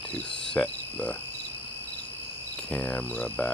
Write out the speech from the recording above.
To set the camera back.